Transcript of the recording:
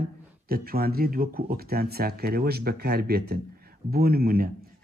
دەتواندرێت وەکو ئۆکتان چاککەرەوەش بەکاربێتن، بۆ نمونە.